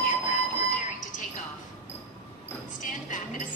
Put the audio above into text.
Aircraft preparing to take off. Stand back at a